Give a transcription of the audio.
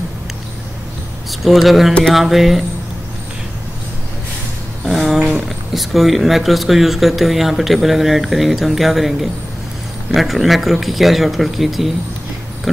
Suppose अगर हम यहाँ पे इसको मैक्रोस को यूज़ करते हुए यहाँ पे टेबल अगर ऐड करेंगे तो हम क्या करेंगे, मैक्रो की क्या शॉर्टकट की थी?